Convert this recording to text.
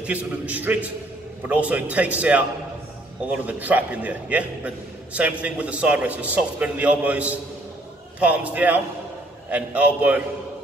Keeps it a bit strict, but also takes out a lot of the trap in there, yeah? But same thing with the side raise, so soft bend in the elbows, palms down, and elbow.